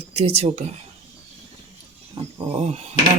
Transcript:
വെച്ച് നോക്കുക. അപ്പോൾ അതാണ്.